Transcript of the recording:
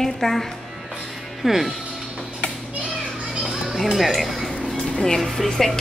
Déjenme ver. En el freezer.